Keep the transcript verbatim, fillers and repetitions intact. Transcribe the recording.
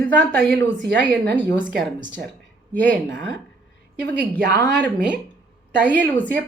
இதுதான் தையல் ஊசியா என்னன்னு யோசிக்க ஆரம்பிச்சிட்டார். ஏன்னா இவங்க யாருமே தையல் ஊசியை.